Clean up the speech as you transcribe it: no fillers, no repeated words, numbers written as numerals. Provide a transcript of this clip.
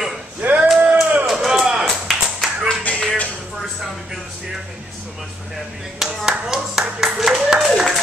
Yeah! Good to be here for the first time in Village here. Thank you so much for having me. Thank you for our host. Thank you.